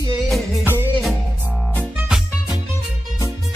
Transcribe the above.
Yeah.